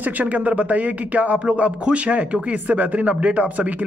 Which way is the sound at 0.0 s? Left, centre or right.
Right.